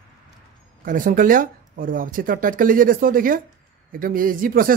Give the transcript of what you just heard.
Connection कर लिया और अच्छी तरह टाइट कर लीजिए दोस्तों। देखिए एकदम इजी प्रोसेस।